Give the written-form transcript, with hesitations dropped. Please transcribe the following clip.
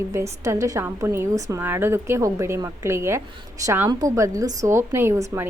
Best ಅಂದರೆ ಶಾಂಪೂನ use ಮಾಡೋದಕ್ಕೆ ಹೋಗಬೇಡಿ ಮಕ್ಕಳಿಗೆ. ಶಾಂಪು ಬದಲು ಸೋಪ್ನೇ ಯೂಸ್ ಮಾಡಿ.